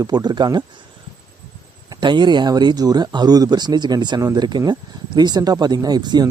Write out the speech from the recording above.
போட்டிருக்காங்க. Tyre average ஒரு 60% condition வந்துருக்குங்க. ரீசெண்டாக பார்த்தீங்கன்னா எஃப்சி வந்து.